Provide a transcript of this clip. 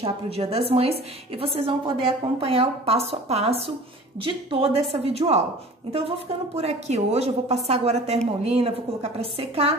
Para o Dia das Mães e vocês vão poder acompanhar o passo a passo de toda essa videoaula. Então, eu vou ficando por aqui hoje, eu vou passar agora a termolina, vou colocar para secar.